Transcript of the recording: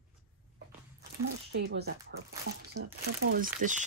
What shade was that purple? So the purple is this